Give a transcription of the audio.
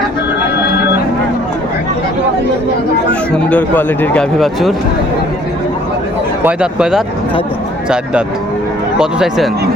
সুন্দর কোয়ালিটির গাভী বাছুর। কয় দাঁত? কয় দাঁত? চার দাঁত। কত চাইছেন?